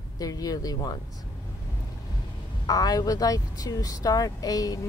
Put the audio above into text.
They're yearly ones. I would like to start a